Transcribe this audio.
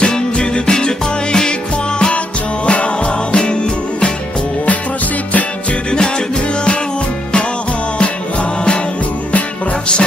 บินไป คว้าจอง โอบกระซิบ แนบเนื้อร่วมห้อง รัก